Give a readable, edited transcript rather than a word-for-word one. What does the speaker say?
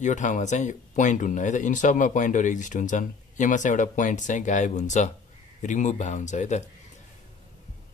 यो ठाउँमा चाहिँ पोइन्ट हुन्न है त। यिनी सबमा पोइन्टहरू एक्जिस्ट हुन्छन्, यसमा चाहिँ एउटा पोइन्ट चाहिँ गायब हुन्छ, रिमुभ भए हुन्छ है त।